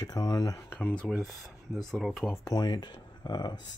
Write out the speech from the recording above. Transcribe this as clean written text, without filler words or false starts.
Comes with this little 12-point